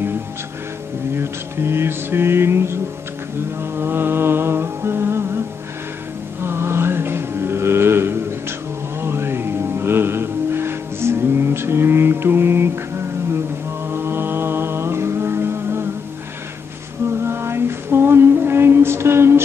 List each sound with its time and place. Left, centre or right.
1.1 s speech: right
3.7 s music: right
6.4 s mantra: right
9.0 s music: right
13.8 s mantra: right
17.2 s music: right